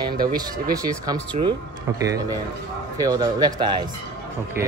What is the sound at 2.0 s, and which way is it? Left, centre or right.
A man's voice, centre.